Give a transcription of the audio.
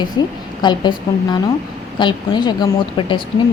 వేసి కలిపేసుకుంటున్నాను. కలుపుకుని చక్కగా మూత పెట్టేసుకుని.